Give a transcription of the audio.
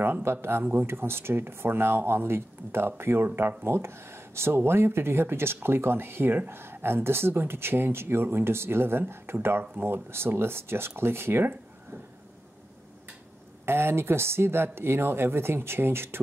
On, but I'm going to concentrate for now only the pure dark mode. So what you have to do, you have to just click on here, and this is going to change your Windows 11 to dark mode. So let's just click here, and you can see that everything changed to